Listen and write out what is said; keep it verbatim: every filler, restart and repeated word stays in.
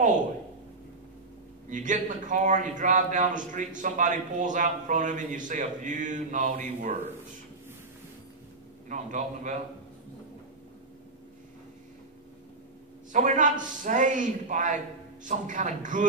You get in the car and you drive down the street and somebody pulls out in front of you and you say a few naughty words. You know what I'm talking about? So we're not saved by some kind of good.